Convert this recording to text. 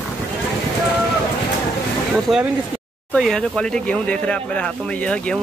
वो सोयाबीन किसकी? तो यह जो क्वालिटी गेहूँ देख रहे हैं आप मेरे हाथों में, यह गेहूँ।